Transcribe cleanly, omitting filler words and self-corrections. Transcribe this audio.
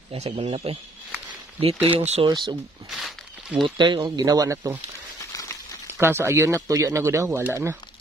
Yan, sagman na po eh. Dito yung source of water, oh, ginawa na to. Kaso ayun na, tuyo na gud, wala na.